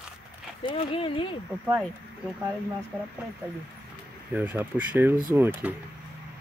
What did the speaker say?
Tem alguém ali. Ô pai, tem um cara de máscara preta ali. Eu já puxei o zoom aqui.